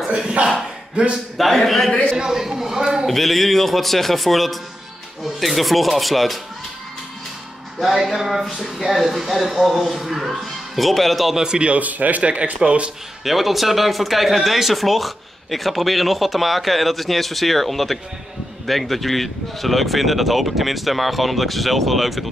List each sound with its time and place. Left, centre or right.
0.0 s speech: right
1.4 s speech: centre
1.9 s speech: left
2.1 s speech: centre
3.1 s speech: centre
7.8 s speech: centre
10.4 s speech: centre
11.3 s a man's voice: centre
11.7 s speech: right
12.2 s speech: right
13.2 s speech: centre